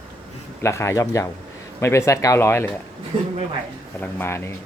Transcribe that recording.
ราคาย่อมเยา ไม่ไปZ900เลยอะ ไม่ไหว กำลังมานี่